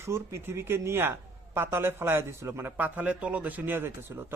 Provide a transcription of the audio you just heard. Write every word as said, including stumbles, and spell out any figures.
অসুর পৃথিবীকে নিয়ে পাতালে ফালাইয়া দিছিল, মানে পাতালে তলদেশে নিয়ে যাইতেছিল।